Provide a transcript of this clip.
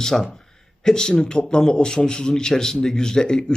insan. Hepsinin toplamı o sonsuzun içerisinde %3.